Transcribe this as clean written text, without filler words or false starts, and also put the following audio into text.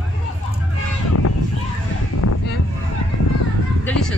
Delicious.